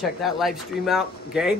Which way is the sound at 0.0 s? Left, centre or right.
Centre.